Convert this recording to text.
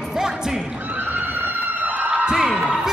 14. Team.